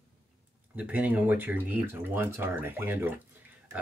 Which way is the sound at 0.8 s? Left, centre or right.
Centre.